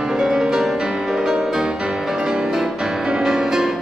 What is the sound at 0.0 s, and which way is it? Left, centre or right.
Music, centre.